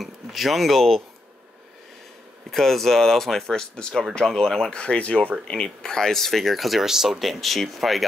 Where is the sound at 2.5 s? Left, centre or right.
Centre.